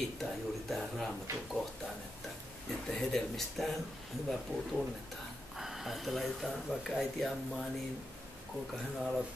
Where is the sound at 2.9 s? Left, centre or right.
Centre.